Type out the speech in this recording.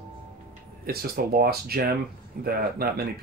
It's just a lost gem that not many